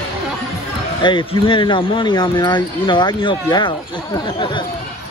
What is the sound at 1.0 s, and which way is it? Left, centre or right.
Speech, centre.